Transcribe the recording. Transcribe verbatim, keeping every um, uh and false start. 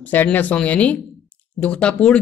Sadness song यानी दुखतापूर्ण।